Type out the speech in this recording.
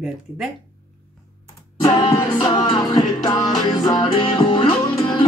Ребятки, да? Сексов, хейтеры завидуют.